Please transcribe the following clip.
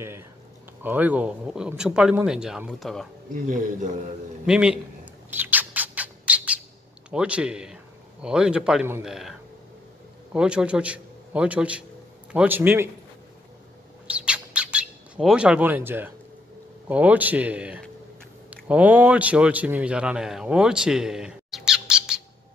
어이구, 엄청 빨리 먹네, 이제 안 먹다가. 네, 잘하네. 미미. 옳지. 어이, 이제 빨리 먹네. 옳지, 옳지, 옳지. 옳지, 옳지. 옳지, 미미. 어이, 잘 보네, 이제. 옳지. 옳지, 옳지, 미미 잘하네. 옳지.